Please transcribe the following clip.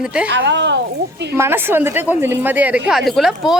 வந்துட்டு மனசு வந்துட்டு கொஞ்சம் நிம்மதியாக இருக்குது. அதுக்குள்ளே.